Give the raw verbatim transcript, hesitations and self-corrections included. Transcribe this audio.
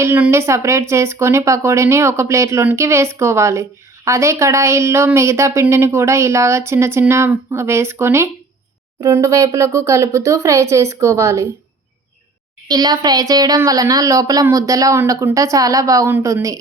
నుండి సపరేట్ చేసుకొని పకోడీని ఒక ప్లేట్లోనికి వేసుకోవాలి. అదే కడాయిల్లో మిగతా పిండిని కూడా ఇలాగ చిన్న చిన్న వేసుకొని రెండు వైపులకు కలుపుతూ ఫ్రై చేసుకోవాలి. ఇలా ఫ్రై చేయడం వలన లోపల ముద్దలా ఉండకుండా చాలా బాగుంటుంది.